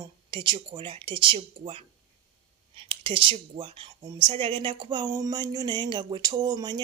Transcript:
Tekikola, tekiggwa, tekiggwa. Omusajja agenda kuba awooma nnyo naye nga gwe towooma nnyo.